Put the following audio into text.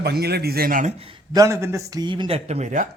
ഭംഗിയുള്ള ഡിസൈനാണ്. ഇതാണ് ഇതിന്റെ സ്ലീവിന്റെ അറ്റം വരിക.